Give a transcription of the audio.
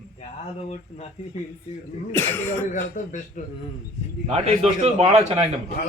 ಯಾವ್ದೋ ಒಟ್ಟು ನಾಟಿ. ಬೆಸ್ಟ್. ನಾಟಿ ಇದ್ದಷ್ಟು ಬಹಳ ಚೆನ್ನಾಗಿ ನಮ್ಗೆ.